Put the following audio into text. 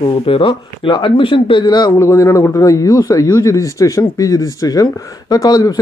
உங்களுக்கு போயிடும். இல்லை அட்மிஷன் பேஜில் உங்களுக்கு வந்து என்னென்ன கொடுத்துருக்காங்க, UG registration, PG registration, college website.